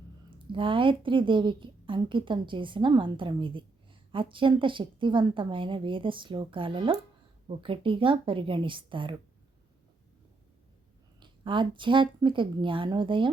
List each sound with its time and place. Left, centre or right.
0.3 s a woman's voice: right
11.2 s a woman's voice: right